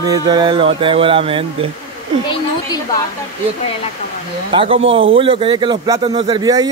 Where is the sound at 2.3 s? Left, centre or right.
Centre.